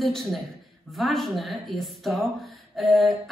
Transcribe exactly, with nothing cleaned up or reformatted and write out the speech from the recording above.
Ważne jest to,